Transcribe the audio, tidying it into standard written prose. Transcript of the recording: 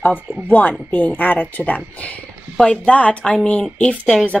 of 1 being added to them. By that, I mean if there is a